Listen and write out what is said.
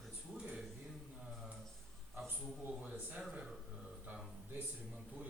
Працює, він обслуговує сервер, там десь ремонтує.